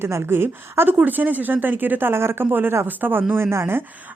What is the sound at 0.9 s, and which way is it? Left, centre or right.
Speech, right.